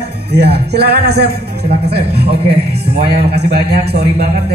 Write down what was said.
Iya. Silakan Asep. Silakan Asep. Oke, semuanya makasih banyak. Sorry banget.